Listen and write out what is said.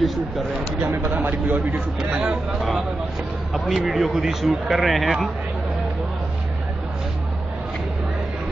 Shoot कर रहे हैं क्योंकि हमें पता है हमारी कोई और वीडियो शूट करता नहीं है। हाँ, अपनी वीडियो खुद ही शूट कर रहे हैं हम।